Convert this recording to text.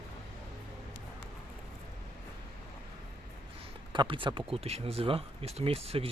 Kaplica Pokuty się nazywa. Jest to miejsce, gdzie